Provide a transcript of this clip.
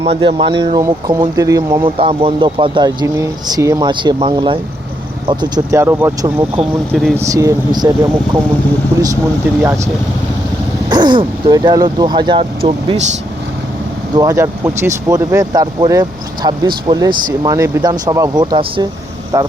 আমাদের মাননীয় মুখ্যমন্ত্রী মমতা বন্দ্যোপাধ্যায়, যিনি সিএম আছে বাংলায়, অথচ 13 বছর মুখ্যমন্ত্রী সিএম হিসেবে মুখ্যমন্ত্রী পুলিশ মন্ত্রী আছে। তো এটা হলো 2024, 2025 পড়বে, তারপরে 26 পড়লে মানে বিধানসভা ভোট আসছে। তার।